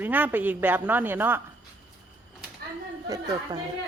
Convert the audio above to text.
งามไปอีกแบบเนาะเนี่ยเนาะ เฮ็ดตัวไป